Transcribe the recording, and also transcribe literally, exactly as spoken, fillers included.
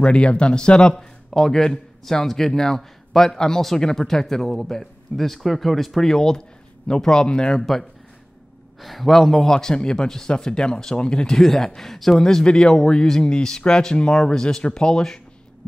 Ready, I've done a setup, all good, sounds good now, but I'm also gonna protect it a little bit. This clear coat is pretty old, no problem there, but well, Mohawk sent me a bunch of stuff to demo, so I'm gonna do that. So in this video, we're using the Scratch and Mar Resistor Polish.